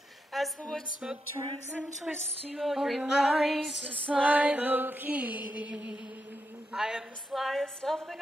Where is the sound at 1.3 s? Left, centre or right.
Left.